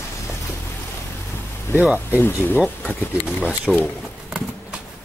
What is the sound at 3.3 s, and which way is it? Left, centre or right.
Speech, centre.